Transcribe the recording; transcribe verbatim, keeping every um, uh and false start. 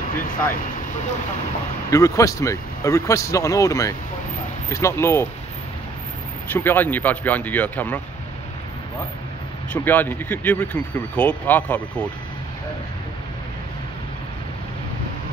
Inside. You request to me. A request is not an order, mate. It's not law. Shouldn't be hiding your badge behind the uh, camera. What? Shouldn't be hiding. You can, you can record, but I can't record.